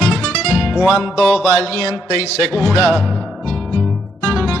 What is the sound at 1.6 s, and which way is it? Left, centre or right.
Music, right.